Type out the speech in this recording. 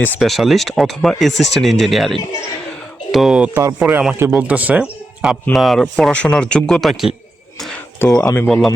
Specialist অথবা assistant engineering. তো তারপরে আমাকে বলতেছে আপনার পড়াশোনার যোগ্যতা কি? তো আমি বললাম।